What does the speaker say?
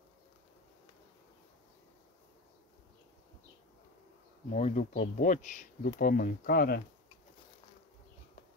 Mă uit după boci, după mâncare.